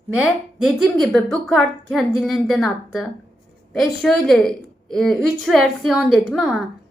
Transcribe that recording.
Ve dediğim gibi bu kart kendiliğinden attı. Ve şöyle 3 versiyon dedim ama.